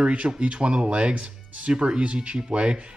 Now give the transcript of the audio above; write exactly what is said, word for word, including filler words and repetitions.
Each, each one of the legs, super easy, cheap way.